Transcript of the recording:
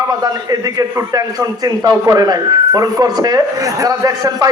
বাজান এদিকে একটু টেনশন চিন্তাও করে নাই, বরং করছে যারা দেখছেন।